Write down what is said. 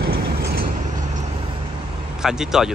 คันที่จอดอยู่